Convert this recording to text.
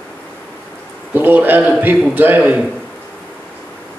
The Lord added people daily.